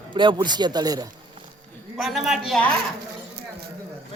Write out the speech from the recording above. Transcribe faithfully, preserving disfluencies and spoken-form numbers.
இப்படியே பிடிச்சிக்க தலைவர். பண்ண மாட்டியா?